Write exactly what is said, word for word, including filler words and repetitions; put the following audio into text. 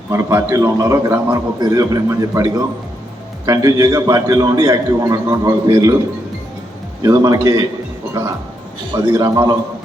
మన పార్టీలో ఉన్నారో గ్రామానికి ఒక పేరు చెప్పనిమ్మని చెప్పి అడిగాం. కంటిన్యూగా పార్టీలో ఉండి యాక్టివ్గా ఉన్నటువంటి వాళ్ళ పేర్లు ఏదో మనకి ఒక పది గ్రామాలు.